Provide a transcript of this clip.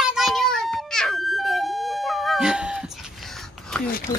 가면 안 된다.